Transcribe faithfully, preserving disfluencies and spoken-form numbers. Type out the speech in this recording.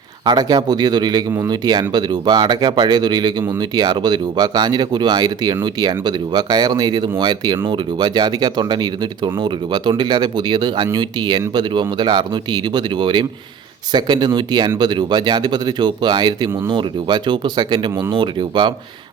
അടയ്ക്ക പുതിയത് ഒരു കിലോയ്ക്ക് മുന്നൂറ്റി അൻപത് രൂപ. അടയ്ക്ക പഴയത് ഒരു കിലോയ്ക്ക് മുന്നൂറ്റി അറുപത് രൂപ. കാഞ്ഞിരക്കുരു ആയിരത്തി എണ്ണൂറ്റി അൻപത് രൂപ. കയർ നേരിയത് മൂവായിരത്തി എണ്ണൂറ് രൂപ. ജാതിക്ക തൊണ്ടൻ ഇരുന്നൂറ്റി തൊണ്ണൂറ് രൂപ. തൊണ്ടില്ലാതെ പുതിയത് അഞ്ഞൂറ്റി എൺപത് രൂപ മുതൽ അറുന്നൂറ്റി ഇരുപത് രൂപ വരെയും. സെക്കൻഡ് നൂറ്റി അൻപത് രൂപ. ജാതിപത്രി ചുവപ്പ് ആയിരത്തി മുന്നൂറ് രൂപ. ചുവപ്പ് സെക്കൻഡ് മുന്നൂറ് രൂപ.